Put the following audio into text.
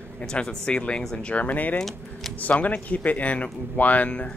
in terms of seedlings and germinating. So I'm going to keep it in one.